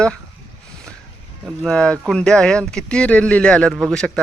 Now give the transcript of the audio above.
कुंड्या आहे आणि किती रेन लिली आल्यात बघू शकता.